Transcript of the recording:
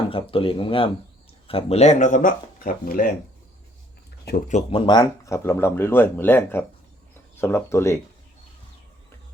ครับตัวเลขงามๆครับมือแรงเนาะครับเนาะครับมือแรง โชคโชคมันมันๆครับลำลำรวยๆมือแรงครับ สำหรับตัวเลข